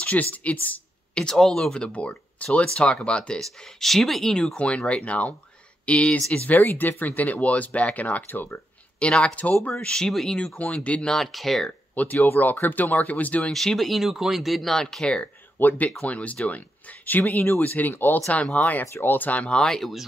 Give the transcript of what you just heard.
It's all over the board. So let's talk about this. Shiba Inu coin right now is very different than it was back in October. In October, Shiba Inu coin did not care what the overall crypto market was doing. Shiba Inu coin did not care what Bitcoin was doing. Shiba Inu was hitting all-time high after all-time high. It was